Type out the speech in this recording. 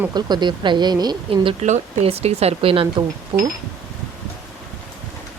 ముక్కలు కొద్దిగా ఫ్రై అయినాయి. ఇందుట్లో టేస్ట్కి సరిపోయినంత ఉప్పు.